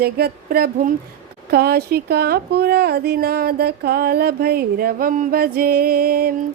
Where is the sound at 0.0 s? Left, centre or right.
Right.